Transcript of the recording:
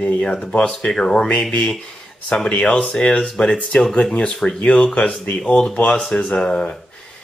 the boss figure, or maybe somebody else is, but it's still good news for you because the old boss is a